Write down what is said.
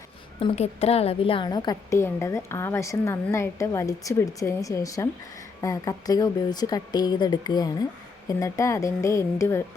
നമുക്ക് എത്ര അളവിലാണോ കട്ട് ചെയ്യേണ്ടത് ആ വശം നന്നായിട്ട് വലിച്ചു പിടിച്ചതിന് ശേഷം കത്രിക ഉപയോഗിച്ച് കട്ട് ചെയ്തെടുക്കുകയാണ്. എന്നിട്ട് അതിന്റെ എൻഡ്.